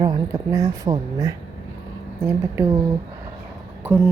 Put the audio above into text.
ร้อนกับหน้าฝนนะ นี่มาดู คุณ